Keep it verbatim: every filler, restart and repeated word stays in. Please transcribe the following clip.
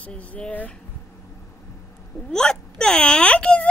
Is there? What the heck is